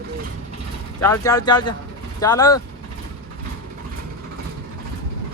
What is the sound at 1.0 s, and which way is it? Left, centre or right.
Speech, centre.